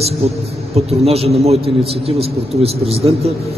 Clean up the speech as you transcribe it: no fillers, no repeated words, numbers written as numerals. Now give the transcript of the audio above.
Под патронажа на моята инициатива "Спортувай с президента".